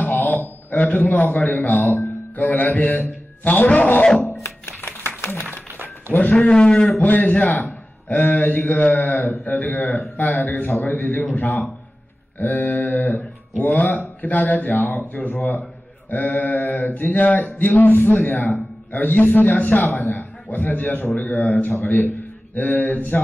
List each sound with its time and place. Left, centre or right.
0.2 s a man's voice: left
2.3 s mantra: left
5.0 s a sound: left
6.3 s a man's voice: left
6.9 s mantra: left
14.7 s speech: left
16.1 s mantra: left
21.7 s a man's voice: left